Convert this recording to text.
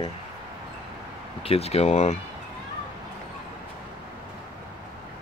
The kids go on.